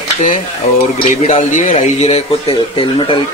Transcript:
और ग्रेवी डाल दिए, राई जीरे को तेल में तल।